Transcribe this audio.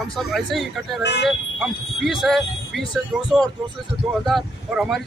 हम सब ऐसे ही इकट्ठे रहेंगे। हम 20 है, 20 से 200 और 200 से 2000 और हमारी।